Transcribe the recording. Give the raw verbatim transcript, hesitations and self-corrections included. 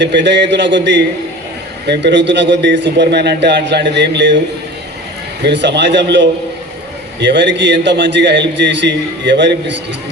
పెద్దగా అవుతున్న కొద్దీ, మేము పెరుగుతున్న కొద్దీ సూపర్ మ్యాన్ అంటే అట్లాంటిది ఏం లేదు. మీరు సమాజంలో ఎవరికి ఎంత మంచిగా హెల్ప్ చేసి ఎవరి.